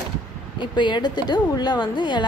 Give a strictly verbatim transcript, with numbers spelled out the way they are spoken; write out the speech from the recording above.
இப்போ எடுத்துகிட்டு உள்ளே வந்து.